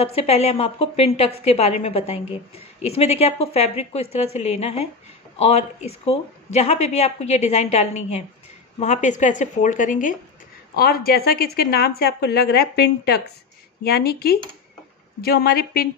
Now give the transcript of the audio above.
सबसे पहले हम आपको पिन टक्स के बारे में बताएंगे। इसमें देखिए आपको फैब्रिक को इस तरह से लेना है और इसको जहाँ पे भी आपको ये डिज़ाइन डालनी है वहाँ पे इसको ऐसे फोल्ड करेंगे। और जैसा कि इसके नाम से आपको लग रहा है पिन टक्स, यानी कि जो हमारी पिन।